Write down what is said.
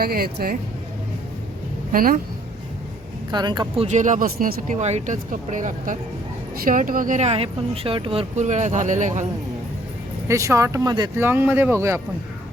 घ्यायचं आहे, है ना? कारण का पूजेला बसण्यासाठी व्हाईटच कपडे लागतात. शर्ट वगैरे आहे, पण शर्ट भरपूर वेळा झालेला आहे घालून. हे शॉर्टमध्ये, लॉंगमध्ये बघूया आपण.